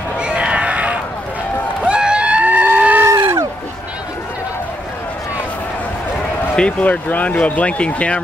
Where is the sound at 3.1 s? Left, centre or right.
Right.